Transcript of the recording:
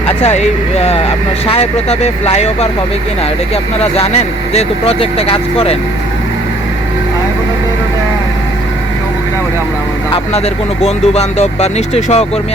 আচ্ছা, এই আপনার সাহেব প্রতাপে ফ্লাইওভার হবে কিনা এটা কি আপনারা জানেন, যেহেতু প্রজেক্টে কাজ করেন? আপনাদের কোনো বন্ধু বান্ধব বা নিশ্চয়ই সহকর্মী।